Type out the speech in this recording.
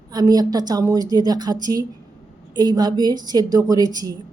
আমি একটা চামচ দিয়ে দেখাচ্ছি, এইভাবে সেদ্ধ করেছি।